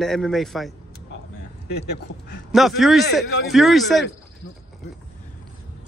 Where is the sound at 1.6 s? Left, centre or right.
Left.